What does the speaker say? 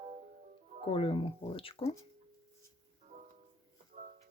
Вколюємо голочку.